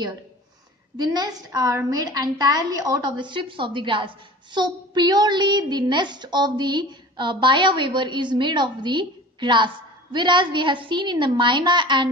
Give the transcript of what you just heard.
Here. The nests are made entirely out of the strips of the grass. So purely the nest of the Baya weaver is made of the grass, whereas we have seen in the Myna and